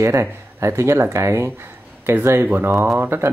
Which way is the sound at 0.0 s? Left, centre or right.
Right.